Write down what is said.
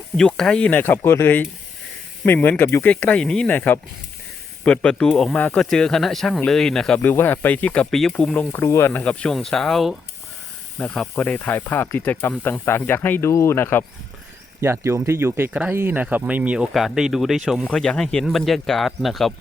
อยู่ไกลนะครับ ก็เลย ไม่เหมือนกับอยู่ใกล้ๆนี้นะครับ เปิดประตูออกมาก็เจอคณะช่างเลยนะครับ หรือว่าไปที่กัปปิยภูมิโรงครัวนะครับ ช่วงเช้า นะครับ ก็ได้ถ่ายภาพกิจกรรมต่างๆ อยากให้ดูนะครับ ญาติโยมที่อยู่ไกลๆนะครับ ไม่มีโอกาสได้ดูได้ชมก็อยากให้เห็นบรรยากาศนะครับ